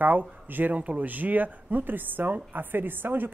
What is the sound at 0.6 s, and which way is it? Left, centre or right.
A woman's voice, right.